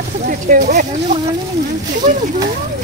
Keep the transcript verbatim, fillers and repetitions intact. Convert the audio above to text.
Dewe.